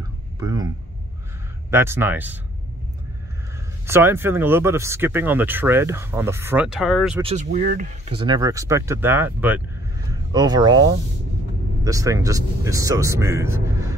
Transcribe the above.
Boom. That's nice. So I'm feeling a little bit of skipping on the tread on the front tires, which is weird because I never expected that. But overall, this thing just is so smooth.